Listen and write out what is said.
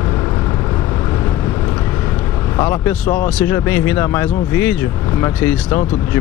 Fala pessoal, seja bem-vindo a mais um vídeo. Como é que vocês estão? Tudo de